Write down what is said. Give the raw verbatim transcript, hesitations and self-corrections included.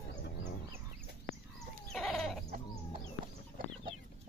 (no speech)